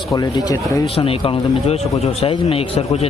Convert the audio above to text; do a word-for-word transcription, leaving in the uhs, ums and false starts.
Quality છે, ત્રેવીસો ને એકાણું. તમે જોઈ શકો છો, સાઇઝમાં એક સરખું છે.